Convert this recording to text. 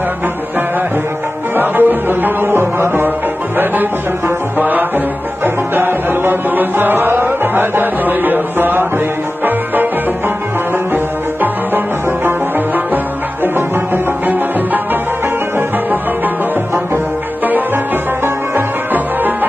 مفتاحي. أقول نجوم وقمر بنت شمس صباحي، مفتاح الورد والزهر هذا تغير صاحي.